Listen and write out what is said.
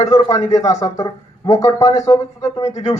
जर पाणी देत असाल तर मोकाट पाण्यासोबत सुद्धा तुम्ही ते देऊ.